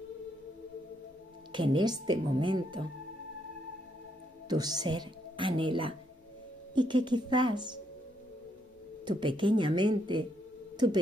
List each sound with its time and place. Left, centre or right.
1.5 s a woman's voice: centre
4.5 s a woman's voice: centre
9.0 s a woman's voice: centre